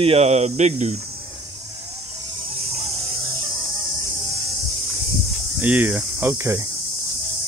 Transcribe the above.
The big dude. Yeah, okay.